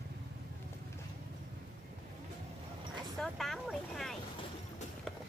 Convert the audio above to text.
Mã số 82.